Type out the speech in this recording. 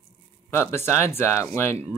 But besides that, went